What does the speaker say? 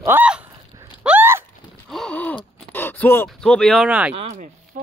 Oh! Oh! Swap, you alright? I'm in.